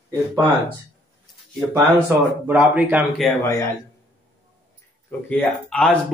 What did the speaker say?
ये 5, ये 500 बराबरी काम किया है भाई आज, क्योंकि आज।